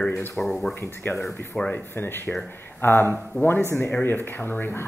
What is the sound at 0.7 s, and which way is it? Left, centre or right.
Speech, left.